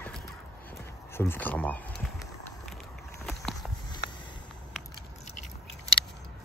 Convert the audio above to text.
5 Grammer.